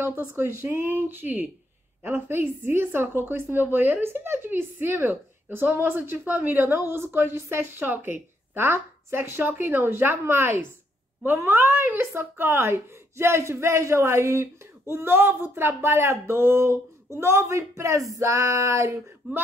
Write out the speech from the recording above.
Outras coisas. Gente, ela fez isso, ela colocou isso no meu banheiro, isso é inadmissível. Eu sou uma moça de família, eu não uso coisa de sex shocking, tá? Sex shocking não, jamais. Mamãe, me socorre. Gente, vejam aí o novo trabalhador, o novo empresário.